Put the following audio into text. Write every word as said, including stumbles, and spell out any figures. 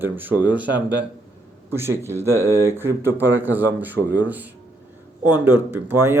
Oluyoruz hem de bu şekilde e, kripto para kazanmış oluyoruz. on dört bin puan.